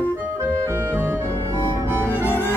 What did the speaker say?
(no speech)